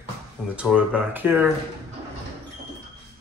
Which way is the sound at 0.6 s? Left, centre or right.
Centre.